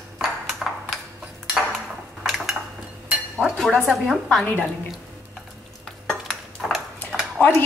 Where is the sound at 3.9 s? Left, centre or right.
Centre.